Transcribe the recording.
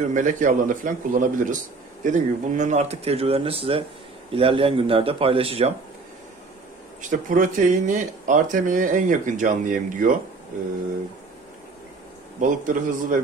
Melek yavrularında falan kullanabiliriz. Dediğim gibi bunların artık tecrübelerini size ilerleyen günlerde paylaşacağım. İşte proteini Artemia'ya en yakın canlı yem diyor. Balıkları hızlı ve